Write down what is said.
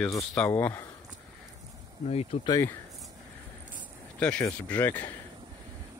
Zostało. No i tutaj też jest brzeg.